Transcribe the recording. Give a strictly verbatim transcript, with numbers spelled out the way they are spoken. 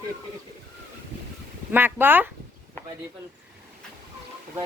มักบ่ สบายดีปะ สบาย